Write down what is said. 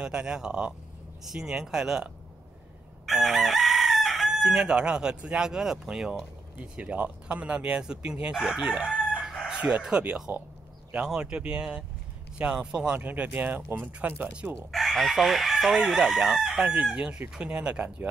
友大家好，新年快乐！今天早上和芝加哥的朋友一起聊，他们那边是冰天雪地的，雪特别厚。然后这边像凤凰城这边，我们穿短袖还稍微有点凉，但是已经是春天的感觉。